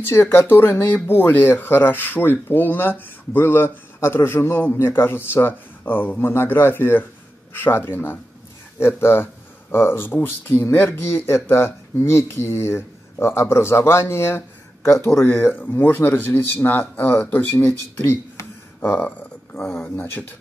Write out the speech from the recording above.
Которое наиболее хорошо и полно было отражено, мне кажется, в монографиях Шадрина. Это сгустки энергии, это некие образования, которые можно разделить на, то есть иметь три, значит,